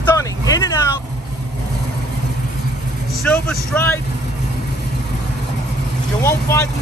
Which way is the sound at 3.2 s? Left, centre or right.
Centre.